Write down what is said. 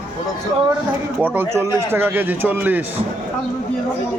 পটল 40 টাকা কেজি, 40।